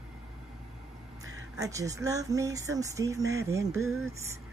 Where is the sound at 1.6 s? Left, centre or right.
Centre.